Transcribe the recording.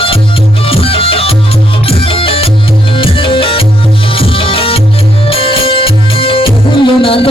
ভুলিও না।